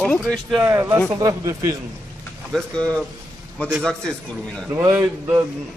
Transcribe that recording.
Oprește aia, lasă-l dracu de Facebook. Vezi că mă dezaxez cu lumina. Măi, da.